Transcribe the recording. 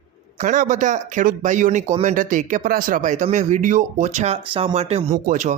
ઘણા બધા ખેડૂત ભાઈઓની કોમેન્ટ હતી કે પરાશરાભાઈ, તમે વિડીયો ઓછા શા માટે મૂકો છો?